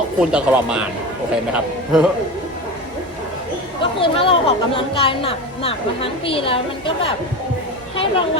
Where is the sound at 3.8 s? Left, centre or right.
Centre.